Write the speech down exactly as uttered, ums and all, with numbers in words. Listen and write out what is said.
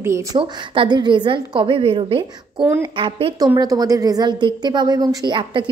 দিয়েছো তাদের রেজাল্ট কবে বেরোবে, কোন অ্যাপে তোমরা তোমাদের রেজাল্ট দেখতে পাবে এবং সেই অ্যাপটা।